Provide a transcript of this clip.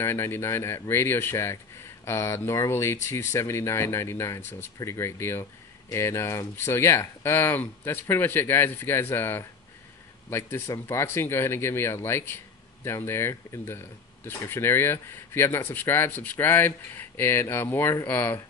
$99.99 at RadioShack. Normally $279.99, so it's a pretty great deal. And so yeah, that's pretty much it, guys. If you guys like this unboxing, go ahead and give me a like down there in the description area. If you have not subscribed, subscribe, and more.